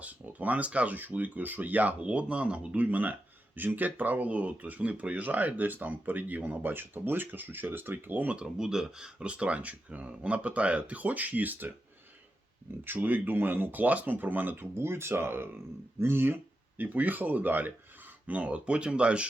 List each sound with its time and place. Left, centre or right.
0.0 s speech: right
2.0 s speech: right
8.5 s speech: centre; by 11.7 s right
12.8 s speech: right
18.3 s speech: right